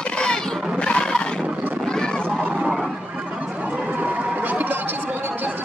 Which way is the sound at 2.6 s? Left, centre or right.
Centre.